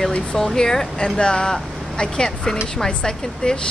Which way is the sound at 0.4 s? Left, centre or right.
Centre.